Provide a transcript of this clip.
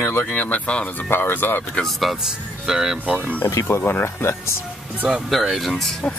You're looking at my phone as it powers up because that's very important. And people are going around us. What's up? They're agents.